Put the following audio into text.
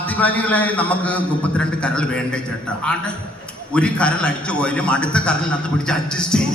മദ്യപാനികളായി നമുക്ക് 32 കരൾ വേണ്ടേ ചേട്ടാ? ആണ്ട്. ഒരു കരൾ അടിച്ചു പോയാലും അടുത്ത കരളിനകത്ത് പിടിച്ച് അഡ്ജസ്റ്റ് ചെയ്യും.